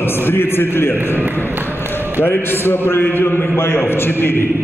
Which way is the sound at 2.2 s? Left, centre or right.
Left.